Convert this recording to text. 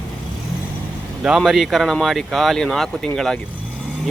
ಡಾಮರೀಕರಣ ಮಾಡಿ ಖಾಲಿ 4 ತಿಂಗಳಾಗಿದೆ.